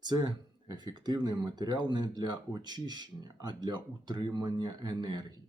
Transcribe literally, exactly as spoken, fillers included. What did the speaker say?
Це ефективний матеріал не для очищення, а для утримання енергії.